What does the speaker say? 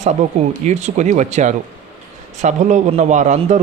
సభకు ఈడ్చుకొని వచ్చారు. సభలో ఉన్న వారందరూ.